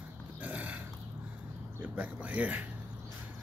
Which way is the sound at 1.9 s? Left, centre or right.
Centre.